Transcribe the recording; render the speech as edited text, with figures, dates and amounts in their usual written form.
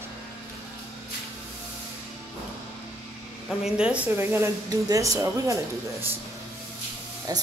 I mean, this, are they gonna do this or are we gonna do this? As